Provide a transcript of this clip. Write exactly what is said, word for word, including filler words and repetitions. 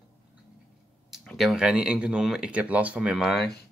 Ik heb een Rennie ingenomen. Ik heb last van mijn maag.